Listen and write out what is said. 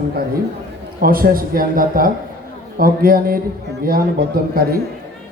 অশেষ জ্ঞানদাতা, অজ্ঞানীর জ্ঞান বর্ধনকারী।